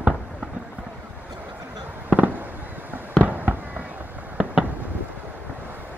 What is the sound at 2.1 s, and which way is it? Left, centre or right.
Fireworks, right.